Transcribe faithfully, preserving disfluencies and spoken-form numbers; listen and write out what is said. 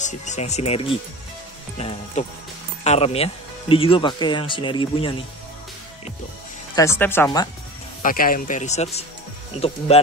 Yang Sinergi. Nah, untuk arm ya, dia juga pakai yang Sinergi punya nih. Gitu. Side step sama, pakai A M P Research. Untuk ban.